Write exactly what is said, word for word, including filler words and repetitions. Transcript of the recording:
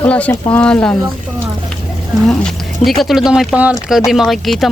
Wala siyang pangalan. Mm. Hindi ka tulad ng may pangalan ka di makikita.